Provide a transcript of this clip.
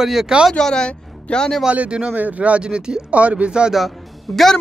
ये कहा जा रहा है कि आने वाले दिनों में राजनीति और भी ज्यादा गर्म।